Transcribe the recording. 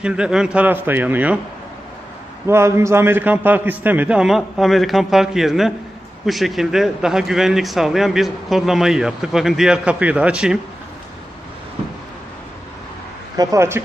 Şekilde ön taraf da yanıyor. Bu abimiz Amerikan Park istemedi ama Amerikan Park yerine bu şekilde daha güvenlik sağlayan bir kodlamayı yaptık. Bakın, diğer kapıyı da açayım. Kapı açık.